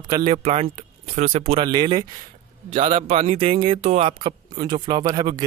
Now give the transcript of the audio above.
कर ले प्लांट, फिर उसे पूरा ले ले। ज़्यादा पानी देंगे तो आपका जो फ्लावर है वो गिर।